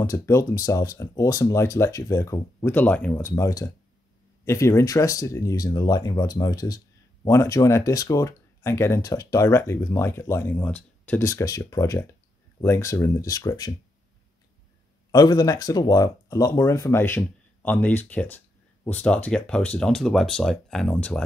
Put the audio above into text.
To build themselves an awesome light electric vehicle with the Lightning Rodz motor. If you're interested in using the Lightning Rodz motors, why not join our Discord and get in touch directly with Mike at Lightning Rodz to discuss your project. Links are in the description. Over the next little while, a lot more information on these kits will start to get posted onto the website and onto our